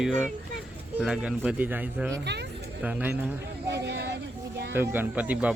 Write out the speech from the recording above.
પેલા ગણપતિ જાય છે તો નહીં ને, તો ગણપતિ બાપા.